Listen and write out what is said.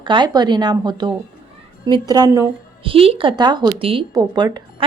काय परिणाम होतो? मित्रांनो, ही कथा होती पोपट.